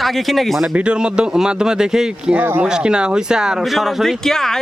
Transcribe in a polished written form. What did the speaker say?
আগে কিনে গেছি। মানে ভিডিওর মাধ্যমে দেখেই মহিষ কিনা হয়েছে আর সরাসরি। কে।